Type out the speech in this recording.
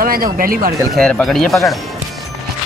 मैं तो पहली बार। चल खैर पकड़, ये पकड़।